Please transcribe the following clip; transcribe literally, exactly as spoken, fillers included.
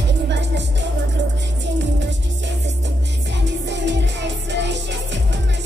И не важно, что вокруг, день и ночь, сердце стук, сами замирает свое счастье.